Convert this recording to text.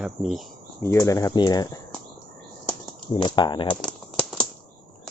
ครับมีเยอะเลยนะครับนี่นะ อยู่ในป่านะครับ